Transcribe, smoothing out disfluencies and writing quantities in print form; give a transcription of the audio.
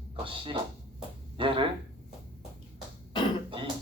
또 C, 얘를 D.